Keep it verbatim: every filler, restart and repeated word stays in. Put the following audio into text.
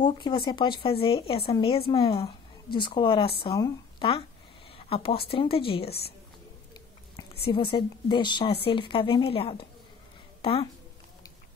Que você pode fazer essa mesma descoloração, tá? Após trinta dias. Se você deixar, se ele ficar avermelhado, tá?